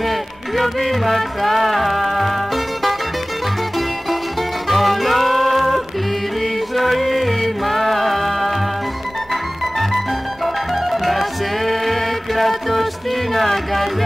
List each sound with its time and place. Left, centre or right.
0.6 s music: centre
4.6 s music: centre
6.8 s music: centre
9.8 s music: centre